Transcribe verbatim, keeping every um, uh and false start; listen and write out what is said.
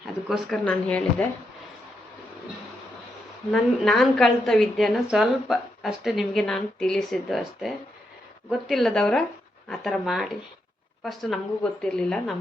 ಅದಕ್ಕೋಸ್ಕರ ನಾನು ಹೇಳಿದೆ. ನನ್ನ ನಾನು ಕಲಿತ ವಿದ್ಯೆನ ಸ್ವಲ್ಪ ಅಷ್ಟೇ ನಿಮಗೆ ನಾನು ತಿಳಿಸಿದ್ದು ಅಷ್ಟೇ. ಗೊತ್ತಿಲ್ಲದವರ ಆ ಥರ ಮಾಡಿ. ಫಸ್ಟ್ ನಮಗೂ ಗೊತ್ತಿರಲಿಲ್ಲ. ನಮ್ಮ.